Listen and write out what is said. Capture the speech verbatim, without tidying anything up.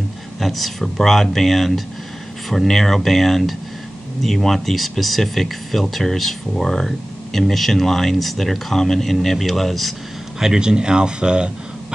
That's for broadband. For narrowband, you want these specific filters for emission lines that are common in nebulas, hydrogen alpha,